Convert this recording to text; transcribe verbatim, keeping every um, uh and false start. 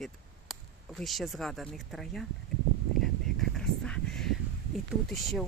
Від вище згаданих троянд. Гляньте, яка краса. І тут іще.